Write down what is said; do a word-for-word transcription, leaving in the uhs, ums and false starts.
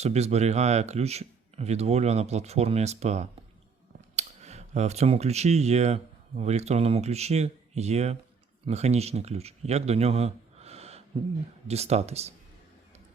Собі зберігає ключ від Volvo на платформі S P A. Е, В цьому ключі є, в електронному ключі є механічний ключ. Як до нього дістатись?